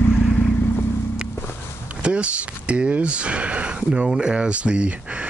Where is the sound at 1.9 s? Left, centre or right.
Centre.